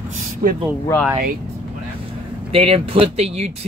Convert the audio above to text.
Swivel right. They didn't put the YouTube.